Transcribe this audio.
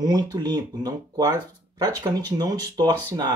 Muito limpo, não quase, praticamente não distorce nada.